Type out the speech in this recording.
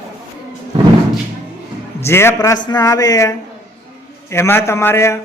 જે પ્રશ્ન આવે એમાં તમારે.